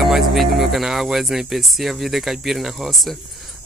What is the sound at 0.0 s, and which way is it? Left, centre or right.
Speech, centre.